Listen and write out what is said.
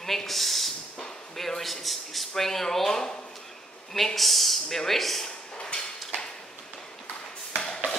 Mixed berries. It's spring roll mixed berries.